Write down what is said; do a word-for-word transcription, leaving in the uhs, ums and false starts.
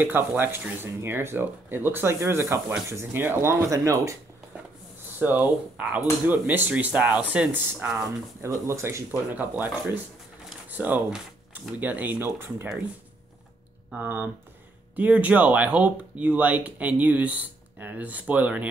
A couple extras in here, so it looks like there is a couple extras in here, along with a note. So uh, we'll do it mystery style since um, it looks like she put in a couple extras. So we got a note from Terry. Um, Dear Joe, I hope you like and use, and there's a spoiler in here.